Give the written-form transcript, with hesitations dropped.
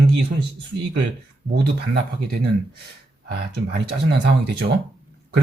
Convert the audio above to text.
손 수익을 모두 반납하게 되는 좀 많이 짜증난 상황이 되죠.